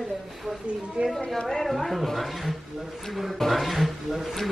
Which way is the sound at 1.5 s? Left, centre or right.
Centre.